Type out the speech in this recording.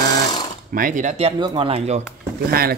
Máy thì đã test nước ngon lành rồi. Thứ hai là.